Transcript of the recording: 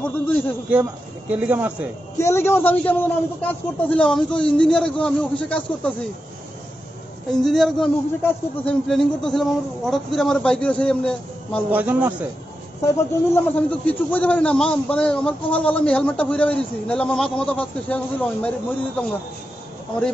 পর্যন্ত নিছে। কে লিখে মারছে? কে লিখে মারছে আমি কেমন জানো? আমি তো কাজ করতেছিলাম, আমি তো ইঞ্জিনিয়ার একজন, আমি অফিসে কাজ করতেছি, ইঞ্জিনিয়ার একজন, আমি অফিসে কাজ করতেছি, আমি প্ল্যানিং করতেছিলাম, আমার হঠাৎ করে আমার বাইকে এসে এমনি মারলো। কয়জন মারছে? 4-5 জন মিললাম মারছে, আমি তো কিছু কইতে পারি না। মা মানে আমার কপাল ভালো, আমি হেলমেটটা পরে বেরিয়েছি, নাহলে আমার মাথা মাথা আজকে শেষ হয়েছিল, আমি মরে যেতাম না। আমার এই।